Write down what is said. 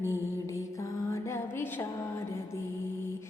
ನೀಡಿ ಗಾನ ವಿಶಾರದೆ.